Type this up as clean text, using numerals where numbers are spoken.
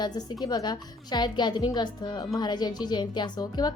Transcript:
जसं की बघा, शाळेत गॅदरिंग असतं, महाराजांची जयंती असो किंवा.